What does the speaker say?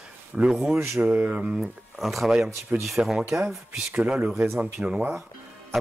Le rouge, un travail un petit peu différent en cave, puisque là, le raisin de pinot noir,